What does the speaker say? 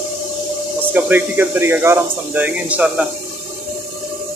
उसका प्रैक्टिकल तरीक़ाकार हम समझाएंगे इंशाअल्लाह।